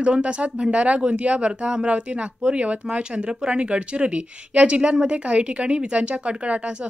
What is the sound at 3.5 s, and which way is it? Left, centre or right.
A woman's voice, right.